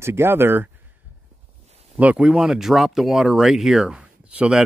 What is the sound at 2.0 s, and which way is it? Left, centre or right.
Speech, right.